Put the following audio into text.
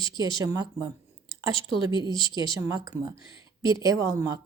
İlişki yaşamak mı? Aşk dolu bir ilişki yaşamak mı? Bir ev almak.